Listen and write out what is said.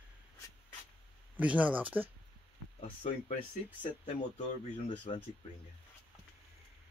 Wie schnell läuft der? Also im Prinzip sollte der Motor bis 120 bringen.